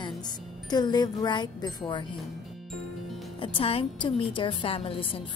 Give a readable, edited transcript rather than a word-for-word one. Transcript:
To live right before Him. A time to meet our families and